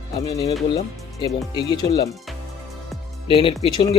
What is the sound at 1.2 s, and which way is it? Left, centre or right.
Speech, centre.